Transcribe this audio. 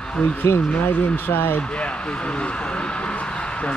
We came right inside.